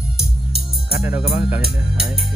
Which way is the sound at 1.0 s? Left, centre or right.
Centre.